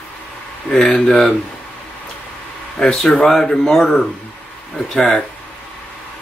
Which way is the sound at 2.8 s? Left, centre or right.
Centre.